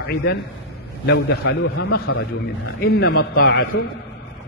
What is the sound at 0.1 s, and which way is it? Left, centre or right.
A man's voice, left.